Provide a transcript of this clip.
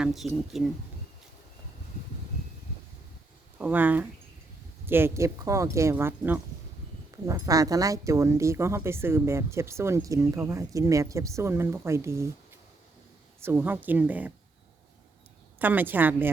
ำขิงกิน เพราะว่า แก้เจ็บคอแก้หวัดเนาะ เพิ่นว่าฟ้าทะลายโจรดีกว่าเราไปซื้อแบบแคปซูลกิน เพราะว่ากินแบบแคปซูลมันบ่ค่อยดี สู้เรากินแบบ ธรรมชาติแบบ